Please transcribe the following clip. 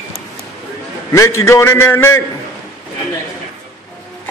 Nick, you going in there, Nick?